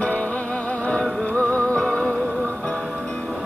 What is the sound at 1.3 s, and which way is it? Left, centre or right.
Music, left.